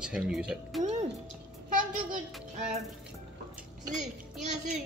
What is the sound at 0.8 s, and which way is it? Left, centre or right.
Music, right.